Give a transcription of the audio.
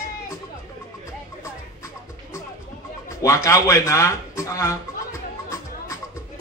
Wa ka wẹ na.